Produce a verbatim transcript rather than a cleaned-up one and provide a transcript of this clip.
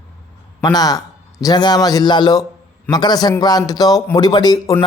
మన జనగామ జిల్లాలో మకర సంక్రాంతితో ముడిపడి ఉన్న.